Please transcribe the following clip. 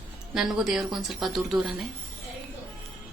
ನನಗೂ ದೇವ್ರಿಗೂ ಒಂದು ಸ್ವಲ್ಪ ದೂರ ದೂರನೇ.